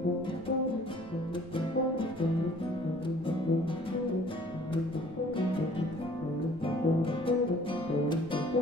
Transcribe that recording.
(no speech)